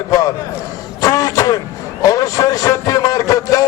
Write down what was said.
Var. TÜİK'in alışveriş ettiği marketler.